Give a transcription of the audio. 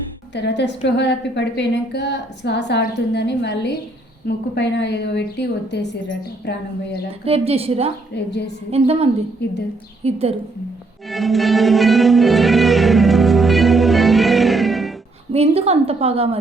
తర్వాత స్పృహ తప్పి పడిపోయినాక శ్వాస ఆడుతుందని మళ్ళీ ముక్కు పైన ఏదో పెట్టి ఒత్తేసిర్రట ప్రాణం పోయేదాకా. రేప్ చేసిరా? రేప్ చేసి. ఎంతమంది? ఇద్దరు. ఇద్దరు. ఎందుకు అంత పగా మరి?